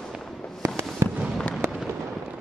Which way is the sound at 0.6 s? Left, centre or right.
Right.